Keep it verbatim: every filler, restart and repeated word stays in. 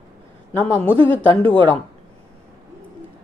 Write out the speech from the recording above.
நம்ம முதுகு தண்டுவடம்.